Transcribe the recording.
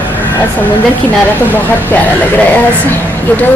और समुद्र किनारा तो बहुत प्यारा लग रहा है यहाँ से। ये तो।